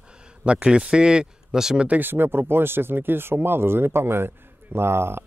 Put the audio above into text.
Να κληθεί να συμμετέχει σε μια προπόνηση της εθνικής ομάδος. Δεν είπαμε να